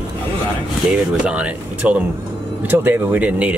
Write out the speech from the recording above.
I was on it. David was on it. We told David we didn't need it.